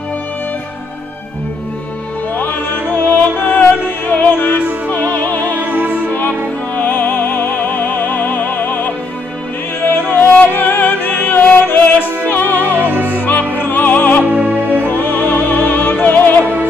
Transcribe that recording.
Ma il nome mio nessun saprà, il nome mio nessun saprà, no, no.